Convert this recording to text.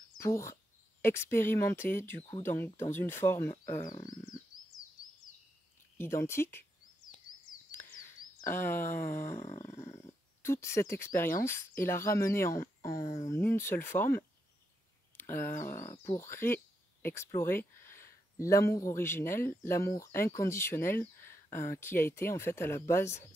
Pour expérimenter du coup dans une forme identique toute cette expérience et la ramener en une seule forme pour réexplorer l'amour originel, l'amour inconditionnel qui a été en fait à la base.